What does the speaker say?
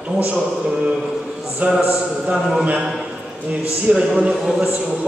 Тому що зараз в даний момент всі райони області.